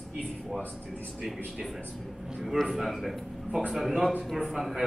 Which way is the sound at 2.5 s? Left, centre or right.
Centre.